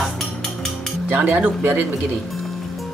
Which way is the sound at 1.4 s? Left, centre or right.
Right.